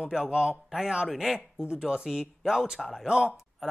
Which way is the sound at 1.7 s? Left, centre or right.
Centre.